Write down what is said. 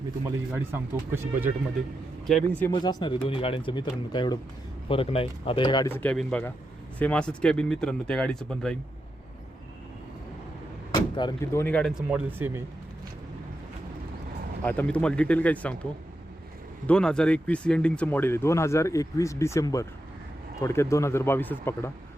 मी तुम्हाला ही गाडी सांगतो कशी बजेटमध्ये. कॅबिन सेमच असणार आहे दोन्ही गाड्यांचं मित्रांनो, काय एवढं फरक नाही. आता या गाडीचं कॅबिन बघा, सेम असंच कॅबिन मित्रांनो त्या गाडीचं पण राहील, कारण की दोन्ही गाड्यांचं मॉडेल सेम आहे. आता मी तुम्हाला डिटेल काहीच सांगतो. 2021 एंडिंगचं मॉडेल आहे, 2021 डिसेंबर, थोडक्यात 2022च पकडा.